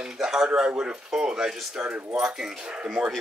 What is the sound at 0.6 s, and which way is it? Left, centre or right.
A man's voice, centre.